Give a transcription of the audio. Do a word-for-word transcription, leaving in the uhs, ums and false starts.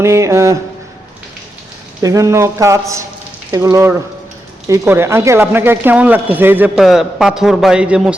উনি আহ, বিভিন্ন কাজ এগুলোর এই করে। আঙ্কেল, আপনাকে কেমন লাগতেছে এই যে পা- পাথর বা এই যে?